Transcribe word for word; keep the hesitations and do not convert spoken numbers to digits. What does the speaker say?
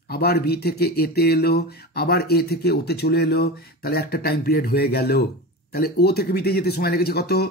আবার বি থেকে এতে এলো, আবার এ থেকে ওতে চলে এলো, তাহলে একটা টাইম পিরিয়ড হয়ে গেল। তাহলে ও থেকে বিতে যেতে সময় লেগেছে কত?